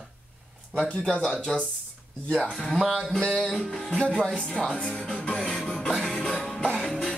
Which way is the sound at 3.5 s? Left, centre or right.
Centre.